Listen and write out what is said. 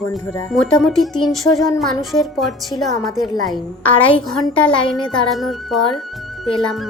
বন্ধুরা। মোটামুটি 300 জন মানুষের পর ছিল আমাদের লাইন। 2.5 ঘন্টা লাইনে দাঁড়ানোর পর পেলাম।